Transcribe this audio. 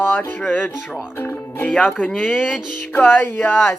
Очі чорні, як нічка.